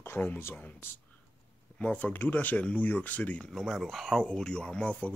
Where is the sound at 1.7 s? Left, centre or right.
Centre.